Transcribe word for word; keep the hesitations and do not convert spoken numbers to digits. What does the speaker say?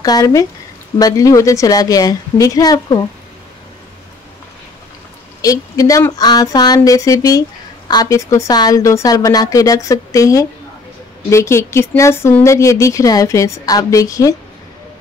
आकार में बदली होते चला गया है। दिख रहा है आपको? एकदम आसान रेसिपी, आप इसको साल दो साल बना के रख सकते हैं। देखिए कितना सुंदर ये दिख रहा है फ्रेंड्स, आप देखिए।